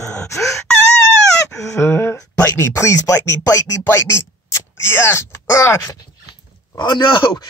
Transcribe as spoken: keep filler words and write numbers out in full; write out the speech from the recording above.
Bite me, please bite me, bite me, bite me. Yes. Ah. Oh no.